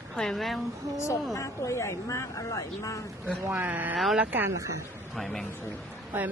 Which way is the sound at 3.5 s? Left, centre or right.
Right.